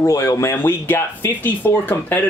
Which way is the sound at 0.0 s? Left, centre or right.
Left.